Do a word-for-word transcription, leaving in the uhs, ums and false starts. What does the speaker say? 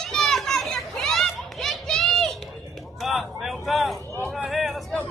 Right here, kid. Get deep. On top, stay on top. All right hand, let's go.